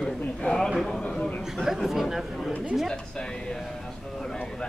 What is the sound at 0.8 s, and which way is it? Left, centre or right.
Speech, centre.